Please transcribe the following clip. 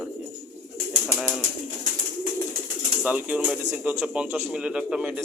আর কি। এখানে সালকিউর মেডিসিনটা হচ্ছে 50 মিলির একটা মেডিসিন।